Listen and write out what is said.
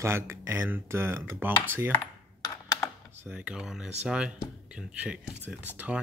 Plug and the bolts here. So they go on as so. You can check if it's tight.